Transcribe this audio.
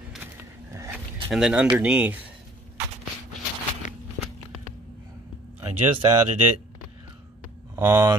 And then underneath, I just added it on.